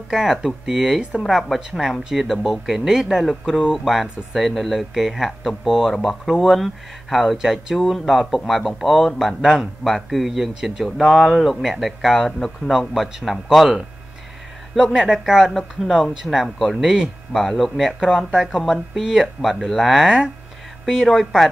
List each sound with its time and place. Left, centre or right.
0.1 s a man's voice: centre
9.4 s a man's voice: centre
9.8 s speech: centre
14.8 s a man's voice: centre
15.5 s speech: centre
15.9 s a man's voice: centre
16.4 s speech: centre
16.7 s a man's voice: centre
17.3 s speech: centre